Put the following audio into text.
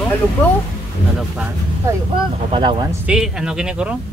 Halog ba? Halog pa. Tayo pa. Naku, Palawan. Si, ano gini guro?